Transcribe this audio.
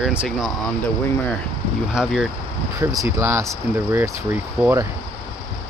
Turn signal on the wing mirror. You have your privacy glass in the rear three-quarter.